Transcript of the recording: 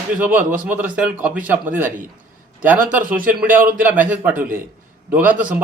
सोबत वसमत रस्त्यावरील कॉफी शॉपमध्ये झाली. त्यानंतर सोशल मीडियावरून तिला मेसेज पाठवले. दोघांचं.